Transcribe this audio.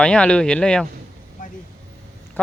ไปหาเลย เห็นเลยยัง ไม่ดี